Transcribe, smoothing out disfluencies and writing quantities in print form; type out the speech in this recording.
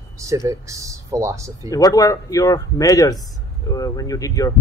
Civics, philosophy. And what were your majors when you did your